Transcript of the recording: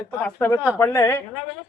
अस्ताव्यस्त पडलंय.